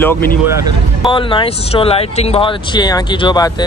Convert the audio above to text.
लोग भी नहीं बोला करते। All nice store, lighting बहुत अच्छी है यहाँ की, जो बात है।